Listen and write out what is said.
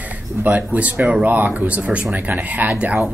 But with Sparrow Rock, it was the first one I kind of had to out.